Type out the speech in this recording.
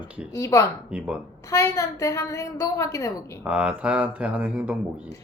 2번. 2번. 타인한테 하는 행동 확인해보기. 아, 타인한테 하는 행동 보기.